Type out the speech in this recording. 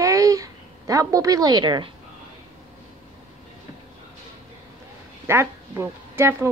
That will be later. That will definitely.